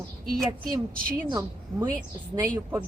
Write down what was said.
І яким чином ми з нею пов'язані.